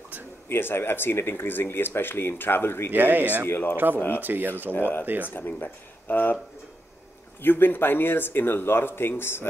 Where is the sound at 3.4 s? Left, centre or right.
Left.